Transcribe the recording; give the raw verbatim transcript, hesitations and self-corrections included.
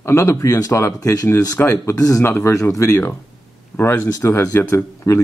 Another pre-installed application is Skype, but this is not the version with video. Verizon still has yet to release.